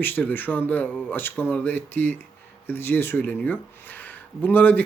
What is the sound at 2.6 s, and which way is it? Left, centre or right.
Speech, left.